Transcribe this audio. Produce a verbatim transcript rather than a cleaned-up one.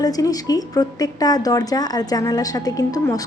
জিনিস কি, প্রত্যেকটা দরজা আর জানালার সাথে কিন্তু।